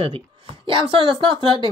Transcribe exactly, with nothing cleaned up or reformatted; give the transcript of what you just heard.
Yeah, I'm sorry, that's not threatening.